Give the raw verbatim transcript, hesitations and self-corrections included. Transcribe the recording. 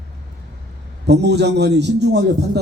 법무부 장관이 신중하게 판단.